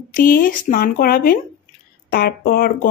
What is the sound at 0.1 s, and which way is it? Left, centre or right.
Speech, left.